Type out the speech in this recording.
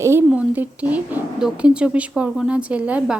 এই মন্দিরটি দক্ষিণ 24 পরগনা জেলায়।